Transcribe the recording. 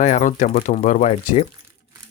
259 ரூபாய் ஆயிடுச்சு.